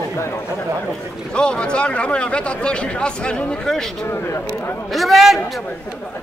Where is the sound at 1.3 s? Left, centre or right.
Centre.